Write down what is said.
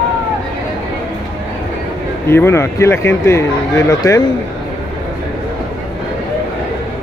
Y bueno, aquí la gente del hotel.